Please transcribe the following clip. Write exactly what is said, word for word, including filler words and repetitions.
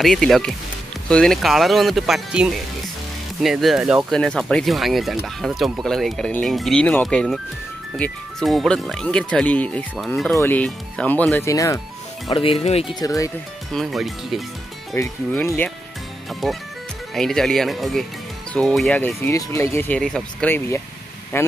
അറിയത്തില്ല. Okay, so ഇതിന് colour വന്നിട്ട് പച്ചയും പിന്നെ ഇത് ലോക്ക് തന്നെ സെപ്പറേറ്റ് വാങ്ങി വെച്ചാണ്ടാ, അത് ചുമപ്പ് കളർ കിടക്കുന്നില്ല, ഗ്രീന് നോക്കായിരുന്നു. ഓക്കെ, സോ ഇവിടെ ഭയങ്കര ചളി ഗൈസ്, വണ്ടർ പോലെ. സംഭവം എന്താ വെച്ച് കഴിഞ്ഞാൽ അവിടെ വരുന്ന വഴിക്ക് ചെറുതായിട്ട് ഒന്ന് വഴുക്കി ഗൈസ്, വഴുക്കി വീണില്ല, അപ്പോൾ അതിന്റെ ചളിയാണ്. Okay, so yeah guys, video ഇഷ്ടപ്പെട്ട ലൈക്ക് ചെയ്യുക, ഷെയർ ചെയ്യുക, സബ്സ്ക്രൈബ് ചെയ്യുക. ഞാൻ.